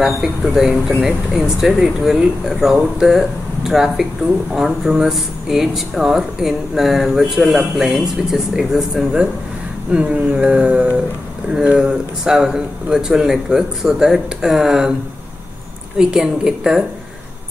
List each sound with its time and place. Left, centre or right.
0.6 s speech: centre
9.9 s a man's voice: centre
16.0 s a man's voice: centre